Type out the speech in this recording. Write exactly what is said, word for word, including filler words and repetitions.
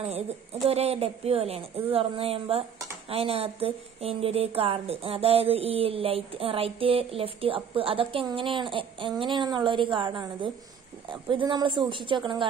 ഇത് ഇതൊരു ഡപ്പി പോലെയാണ്. ഇത് തുറന്നു കഴിയുമ്പോൾ അതിനകത്ത് ഇതിന്റെ ഒരു കാർഡ്, അതായത് ഈ light right left up അതൊക്കെ എങ്ങനെയാണ് എങ്ങനെയാണെന്നുള്ളൊരു കാർഡാണിത്. അപ്പോൾ ഇത് നമ്മൾ സൂക്ഷിച്ചു വെക്കണം.